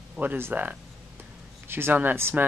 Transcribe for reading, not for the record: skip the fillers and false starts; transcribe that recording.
What is that? She's on that Smash.